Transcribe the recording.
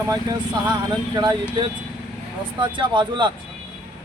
क्रमांक 6 आनंदखेडा येथेच रस्त्याच्या बाजूलाच.